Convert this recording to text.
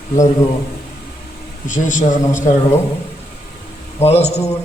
ಎಲ್ಲರಿಗೂ ವಿಶೇಷ ನಮಸ್ಕಾರಗಳು. ಭಾಳಷ್ಟು.